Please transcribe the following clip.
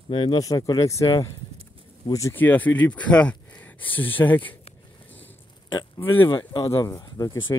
Najnowsza kolekcja Włóczykija Filipka, Krzyżek. Wylewaj. O dobra, do kieszeni.